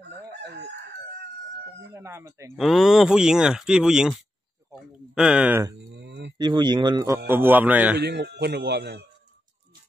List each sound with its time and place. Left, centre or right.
0.3 s chicken: right
1.9 s speech: centre
5.9 s a sound: right
6.3 s speech: centre
8.0 s speech: right